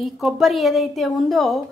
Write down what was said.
ఈ కొబ్బరి ఏదైతే ఉందో